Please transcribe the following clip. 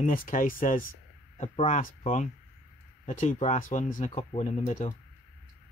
In this case there's a brass prong, two brass ones and a copper one in the middle.